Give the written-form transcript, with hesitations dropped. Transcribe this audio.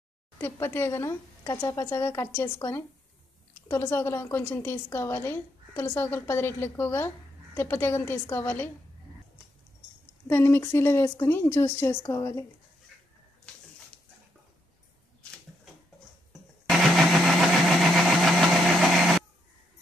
తిప్పతీగను కచ్చాపచ్చాగా cut చేసుకొని తులసాకులు కొంచెం తీసుకోవాలి. తులసాకులు 10 రెట్లు ఎక్కువగా తిప్పతీగను తీసుకోవాలి. దాన్ని మిక్సీలో వేసుకుని జ్యూస్ చేసుకోవాలి.